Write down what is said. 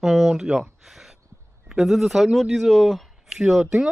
Und ja, dann sind es halt nur diese vier Dinger.